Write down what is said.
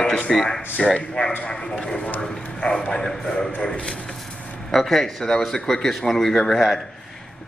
Just be, It's not, so right. people have time to look over by the voting. Okay, so that was the quickest one we've ever had.